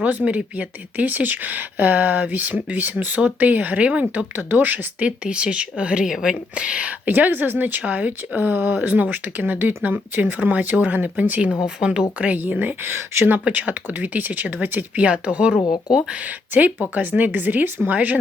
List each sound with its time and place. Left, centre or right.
0.0 s speech: right
3.8 s speech: right
4.4 s speech: right
5.0 s speech: right
7.0 s speech: right
7.8 s speech: right
8.4 s speech: right
11.6 s speech: centre
12.2 s speech: right
13.3 s speech: right
14.9 s speech: right
16.9 s speech: right